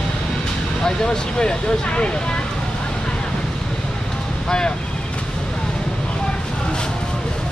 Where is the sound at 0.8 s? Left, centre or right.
Left.